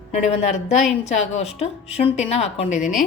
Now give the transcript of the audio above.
ನೋಡಿ, ಒಂದು ಅರ್ಧ ಇಂಚ್ ಆಗುವಷ್ಟು ಶುಂಠಿನ ಹಾಕ್ಕೊಂಡಿದ್ದೀನಿ.